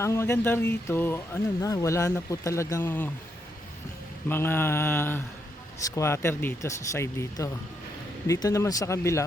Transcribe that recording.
Ang maganda rito, ano na, wala na po talagang mga squatter dito sa side dito. Dito naman sa kabila,